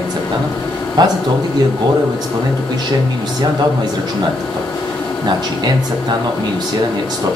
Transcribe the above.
Crtano. Pazite ovdje gdje gore u eksponentu piše n minus 1, da odmah izračunate to. Znači, n crtano minus 1 je 100.